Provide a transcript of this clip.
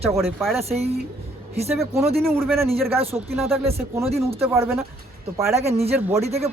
করে পায়রা সেই হিসেবে কোনো দিনই উঠবে না, নিজের গায়ে শক্তি না থাকলে সে কোনো দিন উঠতে পারবে না। তো পায়রাকে নিজের বডি থেকে।